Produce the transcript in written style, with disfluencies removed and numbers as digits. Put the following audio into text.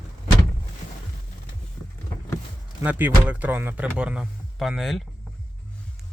Напівелектронна приборна панель.